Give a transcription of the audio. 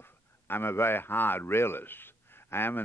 I'm a very hard realist. I am.